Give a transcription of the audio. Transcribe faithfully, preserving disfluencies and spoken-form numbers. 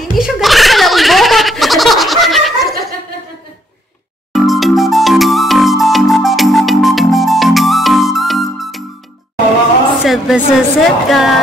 Hindi siya ganun kalambot. So this is it, guys.